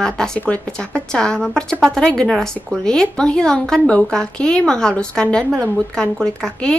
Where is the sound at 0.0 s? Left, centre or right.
Centre.